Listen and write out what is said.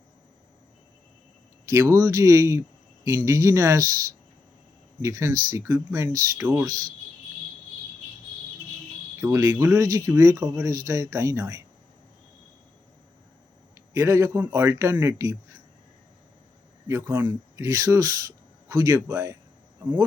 কেবল যে এই indigenous defence equipment stores কেবল এগুলোর যে কিউএ কভারেজ দেয় তাই নয়, এরা যখন অল্টারনেটিভ, যখন রিসোর্স খুঁজে পায়। মোস্ট।